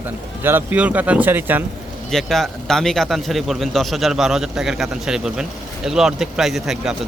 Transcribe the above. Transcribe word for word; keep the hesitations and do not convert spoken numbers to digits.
যারা পিওর কাতান শাড়ি চান, যে একটা দামি কাতান শাড়ি পরবেন, দশ হাজার বারো হাজার টাকার কাতান শাড়ি পরবেন, এগুলো অর্ধেক প্রাইসে থাকবে আপনাদের।